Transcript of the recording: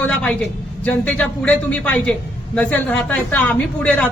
पाहिजे. जनतेच्या पुढे तुम्ही पाहिजे. नसेल राहता येत तर आम्ही पुढे राहतो.